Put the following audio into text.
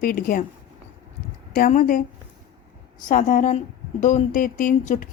पीठ घ्या. त्यामध्ये साधारण 2 ते 3 चुटकी.